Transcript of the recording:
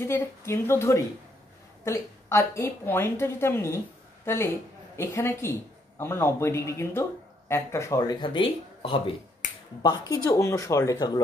যদি এটা কেন্দ্র ধরি তাহলে, আর এই পয়েন্টটা যদি আমি নিই, তাহলে এখানে কি আমরা 90 ডিগ্রি কিন্তু একটা সরলরেখা দিয়েই হবে। বাকি যে অন্য সরলরেখাগুলো।